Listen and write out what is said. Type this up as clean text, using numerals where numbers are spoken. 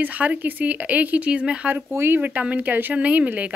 हर किसी एक ही चीज़ में हर कोई विटामिन कैल्शियम नहीं मिलेगा।